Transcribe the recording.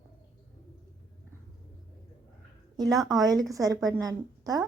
ఇలా ఆయిల్కి సరిపడినంత.